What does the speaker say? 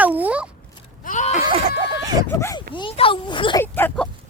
우? 이가 우가 있다고.